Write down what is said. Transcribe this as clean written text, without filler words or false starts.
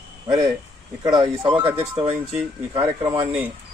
మరి ఇక్కడ ఈ సభకు అధ్యక్షత వహించి ఈ కార్యక్రమాన్ని